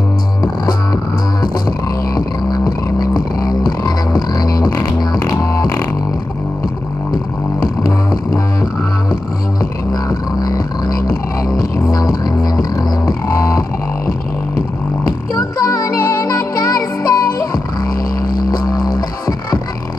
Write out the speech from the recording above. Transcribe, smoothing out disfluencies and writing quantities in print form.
You're gone and I gotta stay.